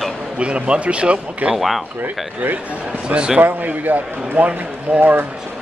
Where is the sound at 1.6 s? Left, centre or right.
Centre.